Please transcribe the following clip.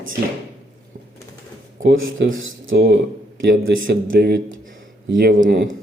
Ці кошти 159 євро.